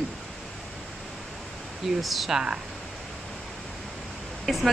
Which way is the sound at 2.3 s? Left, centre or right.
Centre.